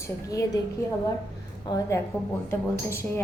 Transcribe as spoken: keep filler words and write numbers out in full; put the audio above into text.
গিয়ে দেখি আবার আবার দেখো বলতে বলতে সেই।